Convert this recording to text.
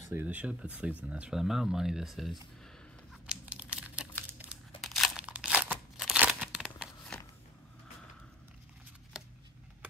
Sleeves. They should have put sleeves in this for the amount of money this is.